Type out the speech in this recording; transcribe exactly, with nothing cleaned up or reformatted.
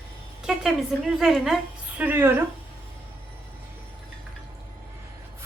Ketemizin üzerine sürüyorum.